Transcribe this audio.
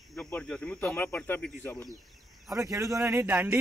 જબરજસ્ત. હું તમારા પ્રતાપીથી છે આ બધું. આપણે ખેડૂતોને એની દાંડી.